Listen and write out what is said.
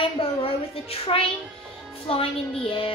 Rainbow Road with a train flying in the air.